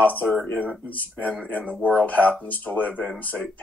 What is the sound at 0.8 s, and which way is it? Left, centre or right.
Speech, left.